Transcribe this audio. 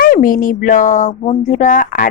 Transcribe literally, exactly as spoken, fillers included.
Mini blog. বন্ধুরা, আর।